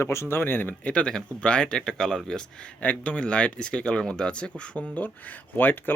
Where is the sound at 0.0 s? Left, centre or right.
Left.